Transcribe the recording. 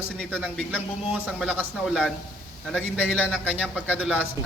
Nito nang biglang bumuhos ang malakas na ulan na naging dahilan ng kanyang pagkadulas.